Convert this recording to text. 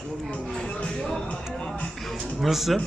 Nasıl?